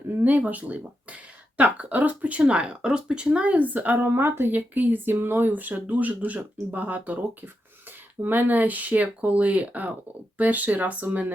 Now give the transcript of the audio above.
Неважливо. Так, розпочинаю. Розпочинаю з аромату, який зі мною вже дуже-дуже багато років. У мене ще коли перший раз у мене.